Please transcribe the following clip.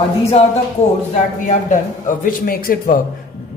These are the codes that we have done which makes it work.